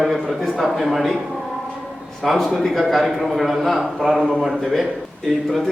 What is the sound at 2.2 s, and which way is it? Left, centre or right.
A man's voice, centre.